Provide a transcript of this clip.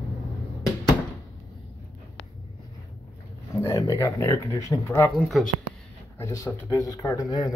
And then they got an air conditioning problem because I just left a business card in there and